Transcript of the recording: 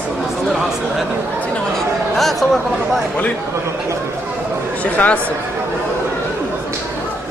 صور عاصم هذا. لا تصور وليد. شيخ عاصم.